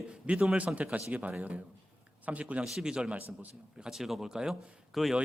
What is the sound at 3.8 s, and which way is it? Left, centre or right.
Speech, centre.